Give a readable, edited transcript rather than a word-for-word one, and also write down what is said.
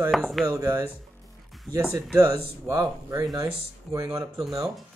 Side as well, guys. Yes, it does. Wow, very nice going on up till now.